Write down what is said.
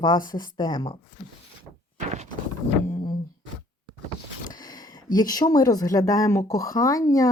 Система. Якщо ми розглядаємо кохання,